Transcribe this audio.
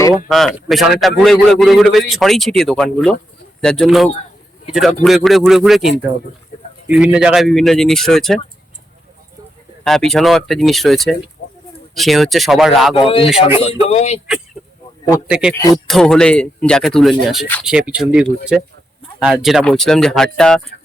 হ্যাঁ, বেশ অনেকটা ঘুরে ঘুরে ঘুরে ঘুরে বেশ ছড়িয়ে ছিটিয়ে দোকানগুলো, যার জন্য কিছুটা ঘুরে ঘুরে ঘুরে ঘুরে কিনতে হবে। বিভিন্ন জায়গায় বিভিন্ন জিনিস রয়েছে। হ্যাঁ, পিছনেও একটা জিনিস রয়েছে, সে হচ্ছে সবার রাগ অন্বেষণ করে, প্রত্যেকে ক্রুদ্ধ হলে যাকে তুলে নিয়ে আসে, সে পিছন দিয়ে ঘুরছে। আর যেটা বলছিলাম যে হাটটা।